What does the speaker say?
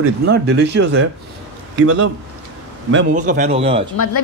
इतना डिलीशियस है कि मतलब मैं मोमोज का फैन हो गया आज। मतलब।